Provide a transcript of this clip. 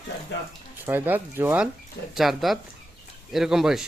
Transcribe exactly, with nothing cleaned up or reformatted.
ছয় দাঁত, জোয়ান, চার দাঁত, এরকম বয়স।